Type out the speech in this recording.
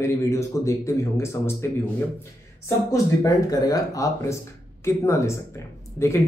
मेरी वीडियोस को देखते भी होंगे, समझते भी होंगे। सब कुछ डिपेंड करेगा आप रिस्क कितना ले सकते हैं। देखिए।